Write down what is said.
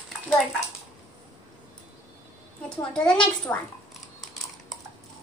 Good. Let's move to the next one.